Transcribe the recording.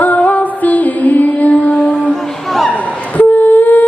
I feel.